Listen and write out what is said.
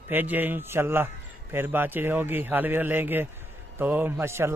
भेजे इंशाल्लाह, फिर बातचीत होगी, हाल भी लेंगे। तो माशाल्लाह।